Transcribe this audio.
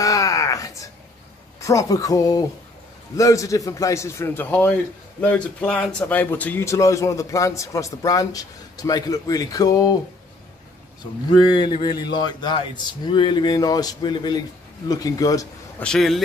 That proper cool. Loads of different places for him to hide. Loads of plants. I'm able to utilise one of the plants across the branch to make it look really cool. So really, really like that. It's really, really nice. Really, really looking good. I'll show you a